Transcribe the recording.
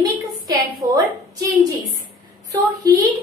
Stand for changes. So heat.